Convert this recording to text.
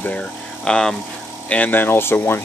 There. And then also one